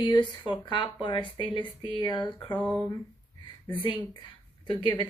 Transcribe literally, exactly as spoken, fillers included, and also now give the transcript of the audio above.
Used for copper, stainless steel, chrome, zinc, to give it.